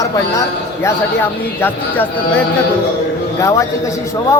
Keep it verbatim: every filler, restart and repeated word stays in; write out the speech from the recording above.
पडणार यासाठी आम्ही जास्तीत जास्त प्रयत्न करू. गावाची कशी शोभा.